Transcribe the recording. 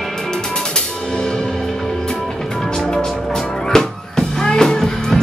(no speech)